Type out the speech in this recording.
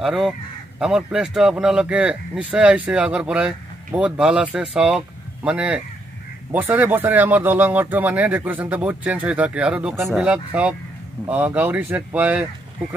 আৰু আমাৰ প্লেচটো আপোনালোকে নিশ্চয় আহিছে আগৰ পৰাই, বহুত ভাল আছে, চাওক। মানে বছৰে বছৰে আমাৰ দলঙৰটো মানে ডেক'ৰেশ্যনটো বহুত চেঞ্জ হৈ থাকে। আৰু দোকানবিলাক চাওক, গাহৰি চেক পায়।